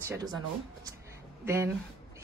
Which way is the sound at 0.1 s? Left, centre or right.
Centre.